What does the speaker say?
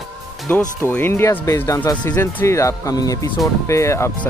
दोस्तों, India's best dancer season 3 upcoming episode पे आप।